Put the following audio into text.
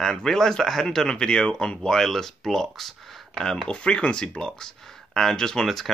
and realized that I hadn't done a video on wireless blocks, or frequency blocks, and just wanted to